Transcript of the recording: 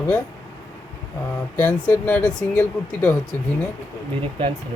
হবে pant set না, এটা সিঙ্গেল কুর্তিটা হচ্ছে V-neck. V-neck pant.